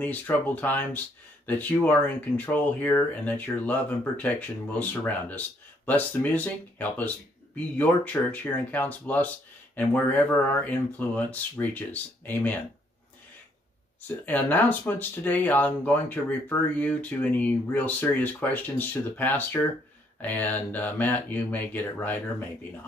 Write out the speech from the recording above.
These troubled times, that you are in control here and that your love and protection will surround us. Bless the music, help us be your church here in Council Bluffs and wherever our influence reaches. Amen. So, announcements today, I'm going to refer you to any real serious questions to the pastor, and Matt, you may get it right or maybe not.